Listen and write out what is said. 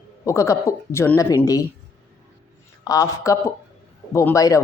1 cup జొన్న పిండి, half cup Bombay రవ్వ.